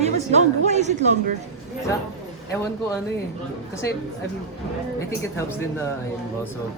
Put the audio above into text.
It was long. Why is it longer? Ewan ko ano eh. Kasi I think it helps din na I'm also